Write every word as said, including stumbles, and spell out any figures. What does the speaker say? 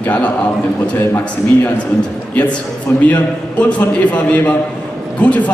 Galaabend im Hotel Maximilians. Und jetzt von mir und von Eva Weber gute Fahrt.